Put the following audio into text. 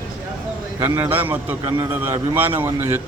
ಕನ್ನಡ ಮತ್ತು ಕನ್ನಡದ ಅಭಿಮಾನವನ್ನು ಹೆಚ್ಚು.